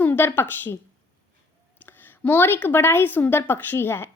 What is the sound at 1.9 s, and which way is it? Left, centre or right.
A woman's voice, left.